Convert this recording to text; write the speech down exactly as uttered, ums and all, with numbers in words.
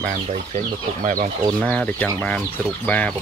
បានវៃចេញបើពុកម៉ែបងប្អូនណាដែលចង់បានជ្រូកបា។